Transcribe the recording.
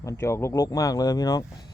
มันจะออกรกๆมากเลยพี่น้อง